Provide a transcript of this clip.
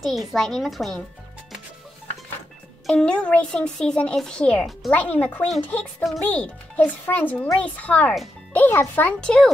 D's Lightning McQueen. A new racing season is here. Lightning McQueen takes the lead. His friends race hard. They have fun too.